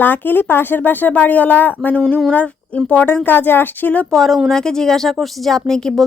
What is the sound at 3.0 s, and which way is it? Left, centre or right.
Speech, left.